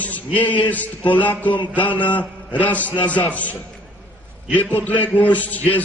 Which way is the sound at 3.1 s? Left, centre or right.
Centre.